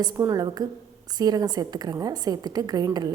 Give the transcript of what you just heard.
Spoon அளவுக்கு சீரகம் சேர்த்துக்கிறேங்க. சேர்த்துட்டு கிரைண்டரில்.